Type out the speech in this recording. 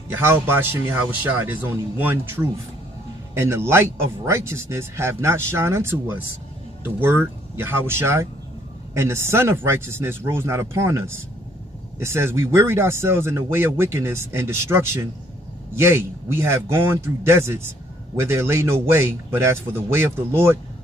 Yahweh Bashem Yahawashi, there's only one truth. And the light of righteousness have not shined unto us. The word, Yahawashi, and the sun of righteousness rose not upon us. It says, we wearied ourselves in the way of wickedness and destruction. Yea, we have gone through deserts where there lay no way. But as for the way of the Lord,